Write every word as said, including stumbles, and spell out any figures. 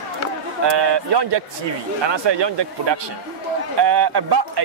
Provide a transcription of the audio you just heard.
Uh, Young Jack T V anaasɛ Young Jack Production ɛba.